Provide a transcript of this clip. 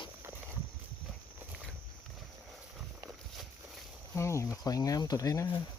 นี่บ่ค่อยงามเต้าใดนะ